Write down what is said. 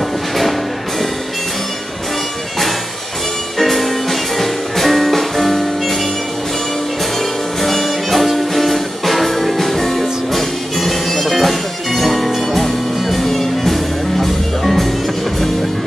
Sieht aus wie jetzt, ja.